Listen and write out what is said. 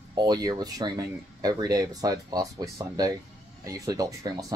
All year with streaming every day besides possibly Sunday. I usually don't stream on Sunday.